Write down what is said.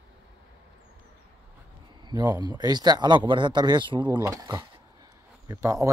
Joo, ei sitä alkuperäistä tarvitse tullakaan. Jopa.